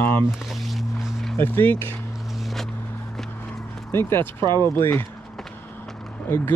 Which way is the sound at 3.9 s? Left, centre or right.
Left.